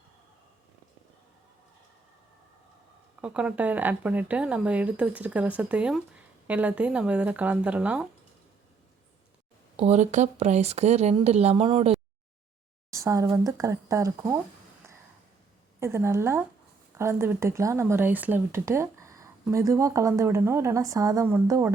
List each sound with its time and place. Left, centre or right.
3.2 s speech: centre
9.7 s speech: right
12.9 s speech: centre
15.8 s speech: centre